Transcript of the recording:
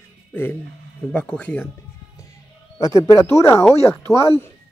El Vasco Gigante. La temperatura hoy actual.